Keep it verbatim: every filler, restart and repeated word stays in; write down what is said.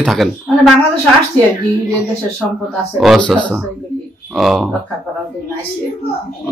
থাকেন? মানে বাংলাদেশে আসছি আর কি, যে দেশের সম্পদ আছে ও আচ্ছা, আচ্ছা। এগুলি ও রক্ষা করার জন্য আসছি আর কি।